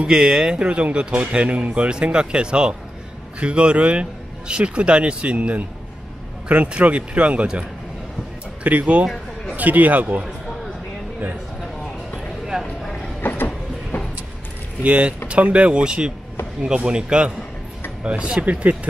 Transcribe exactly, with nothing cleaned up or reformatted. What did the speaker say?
개에 킬로 정도 더 되는 걸 생각해서 그거를 싣고 다닐 수 있는 그런 트럭이 필요한 거죠. 그리고 길이하고, 네. 이게 천백오십인 거 보니까 십일 피트.